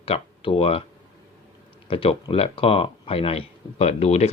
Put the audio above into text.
กับตัว กระจกและก็ภายในเปิดดูได้